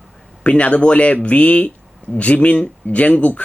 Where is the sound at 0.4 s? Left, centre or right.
Left.